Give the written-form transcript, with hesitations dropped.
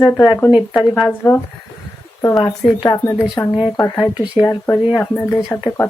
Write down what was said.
তো এখন ইফতারি ভাজবো, তো ভাবছি একটু আপনাদের সঙ্গে কথা একটু শেয়ার করি, আপনাদের সাথে কথা।